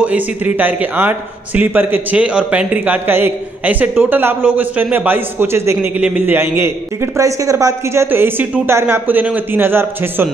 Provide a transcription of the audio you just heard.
AC 3 tyre के 8, sleeper के 6 और पेंट्री कार्ट का 1। ऐसे टोटल आप लोगों को इस ट्रेन में 22 कोचेस देखने के लिए मिल जाएंगे। टिकट प्राइस की अगर बात की जाए तो AC 2 tyre में आपको देने होंगे 3690